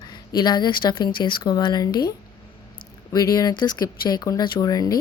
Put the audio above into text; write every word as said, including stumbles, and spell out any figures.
ఇలాగే స్టఫింగ్ చేసుకోవాలండి. వీడియోనైతే స్కిప్ చేయకుండా చూడండి.